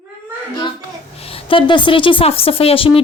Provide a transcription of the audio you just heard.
तर दसऱ्याची साफसफाई अशी मी.